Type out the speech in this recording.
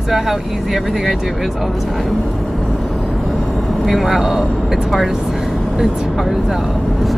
About how easy everything I do is all the time. Meanwhile, it's hard as hell.